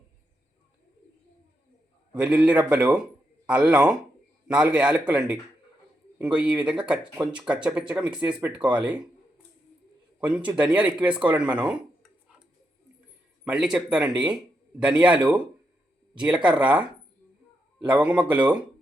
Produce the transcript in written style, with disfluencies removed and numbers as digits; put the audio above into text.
వెల్లుల్లి రబ్బలు, అల్లం, 4 యాలక్కులండి. ఇంకో ఈ విధంగా కొంచెం కచ్చపిచ్చగా మిక్స్ చేసి పెట్టుకోవాలి. కొంచెం ధనియాలు ఎక్కువ వేసుకోవాలండి మనం. మళ్ళీ చెప్తానండి, ధనియాలు, జీలకర్ర, లవంగ మొగ్గలు.